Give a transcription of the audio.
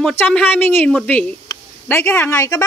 120.000 một vỉ. Đây cái hàng này các bác.